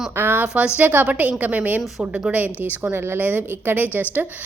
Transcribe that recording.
First day కాబట్టి ఇంకా మేము ఏం ఫుడ్ కూడా ఏం తీసుకొని వెళ్ళలేదు. ఇక్కడే జస్ట్.